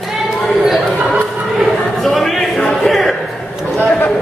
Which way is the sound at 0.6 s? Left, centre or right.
Centre.